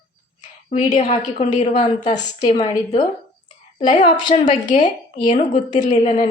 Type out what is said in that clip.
Video ಹಾಕಿಕೊಂಡಿರುವ ಅಂತ ಅಷ್ಟೇ ಮಾಡಿದ್ದು. ಲೈವ್ ಆಪ್ಷನ್ ಬಗ್ಗೆ ಏನೂ ಗೊತ್ತಿರಲಿಲ್ಲ ನನಗೆ.